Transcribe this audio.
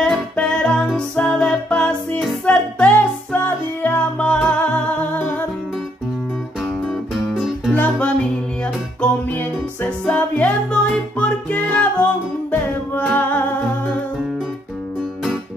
Esperanza de paz y certeza de amar. La familia comience sabiendo y por qué a dónde va.